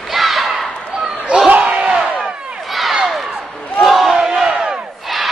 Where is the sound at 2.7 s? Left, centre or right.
Centre.